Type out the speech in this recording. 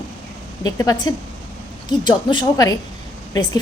দেখতে পাচ্ছেন কি যত্ন সহকারে।